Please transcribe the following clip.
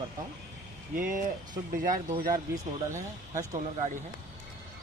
करता हूँ। ये Swift Dzire 2020 model है, फर्स्ट ओनर गाड़ी है।